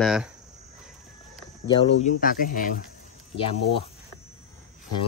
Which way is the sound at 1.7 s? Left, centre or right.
Centre.